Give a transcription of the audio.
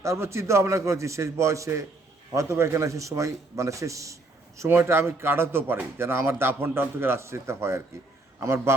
তারপর চিন্তা ভাবনা করেছি শেষ বয়সে হয়তো বা এখানে শেষ সময়, মানে শেষ সময়টা আমি কাটাতেও পারি, যেন আমার দাফনটা অন্তত রাজশাহীতে হয় আর কি। আমার বাবা।